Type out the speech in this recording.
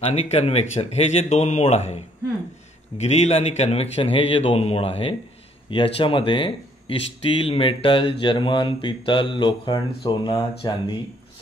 आणि कन्व्हेक्शन हे जे दोन मोड आहे, ग्रिल आणि कन्व्हेक्शन हे जे दोन मोड आहे, याच्यामध्ये स्टील, मेटल, जर्मन, पितल, लोखंड, सोना, चांदी.